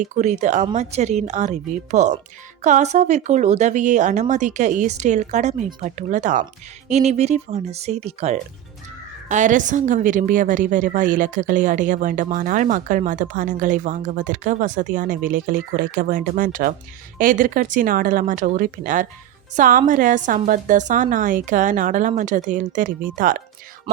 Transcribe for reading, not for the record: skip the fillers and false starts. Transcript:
குறித்து அமைச்சரின் அறிவிப்பு. காசாவிற்குள் உதவியை அனுமதிக்க இஸ்ரேல் கடமைப்பட்டுள்ளதாம். இனி விரிவான செய்திகள். அரசாங்கம் விரும்பிய வரி வருவாய் இலக்குகளை அடைய வேண்டுமானால் மக்கள் மதுபானங்களை வாங்குவதற்கு வசதியான விலைகளை குறைக்க வேண்டும் என்று எதிர்க்கட்சி நாடாளுமன்ற உறுப்பினர் சாமர சம்பத் தசாநாயக்க நாடாளுமன்றத்தில் தெரிவித்தார்.